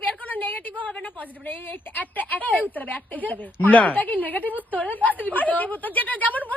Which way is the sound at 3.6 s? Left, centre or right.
Left.